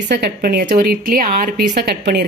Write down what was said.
பீஸாக கட் பண்ணியாச்சு. ஒரு இட்லி 6 பீஸாக கட் பண்ணியிருக்கேன்.